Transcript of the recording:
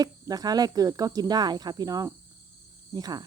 ๆนะคะแรกเกิดก็กินได้ค่ะพี่น้อง นี่ค่ะ